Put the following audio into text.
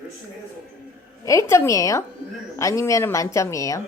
1점이에요? 아니면 만점이에요?